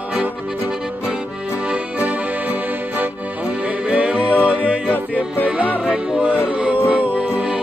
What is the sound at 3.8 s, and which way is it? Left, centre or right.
Music, right.